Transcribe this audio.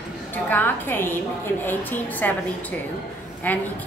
Degas came in 1872, and he